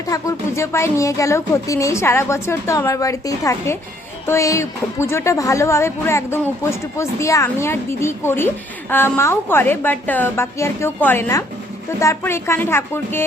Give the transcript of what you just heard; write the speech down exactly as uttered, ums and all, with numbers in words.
ঠাকুর পুজো পায়, নিয়ে গেলেও ক্ষতি নেই, সারা বছর তো আমার বাড়িতেই থাকে। তো এই পুজোটা ভালোভাবে পুরো একদম উপোস টুপোস দিয়ে আমি আর দিদি করি, মাও করে, বাট বাকি আর কেউ করে না। তো তারপর এখানে ঠাকুরকে।